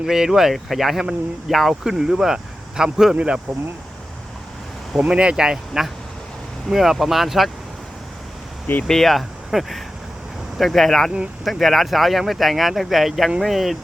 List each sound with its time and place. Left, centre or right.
0.0 s speech: centre
4.9 s speech: right; by 7.5 s centre
8.9 s speech: centre